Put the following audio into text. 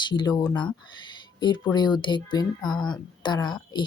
ছিলও না। এরপরেও দেখবেন তারা।